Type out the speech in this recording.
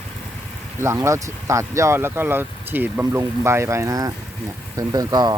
หลังเราตัดยอดแล้วก็เราฉีดบำรุงใบไปนะฮะเนี่ยเพื่อนๆก็